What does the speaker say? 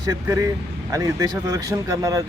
शेतकरी आणि देशाचं रक्षण करणारा.